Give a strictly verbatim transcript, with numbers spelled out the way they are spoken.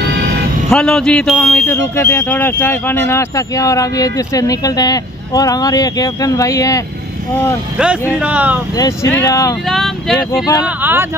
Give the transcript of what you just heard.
Hello जी, तो हम इधर रुके थे, थोड़ा चाय पानी नाश्ता किया और अभी इधर से निकल रहे हैं। और हमारे ये कैप्टन भाई हैं और जय श्री राम, जय श्री राम। ये गोपाल आज।